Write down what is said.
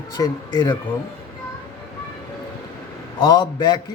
দিচ্ছেন এরকম, of back.